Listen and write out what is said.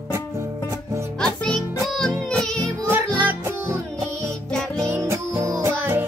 Asikuni burlakuni charlinduay.